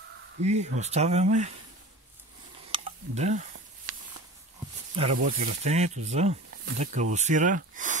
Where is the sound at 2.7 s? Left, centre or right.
Centre.